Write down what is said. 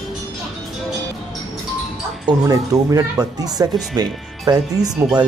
उन्होंने 2 minute 32 seconds में 35 mobile.